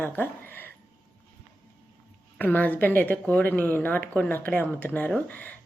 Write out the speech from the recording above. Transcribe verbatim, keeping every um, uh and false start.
మా హస్బెండ్ అయితే కోడిని, నాటుకోడిని అక్కడే అమ్ముతున్నారు.